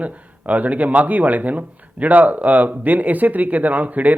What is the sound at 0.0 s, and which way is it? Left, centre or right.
Speech, right.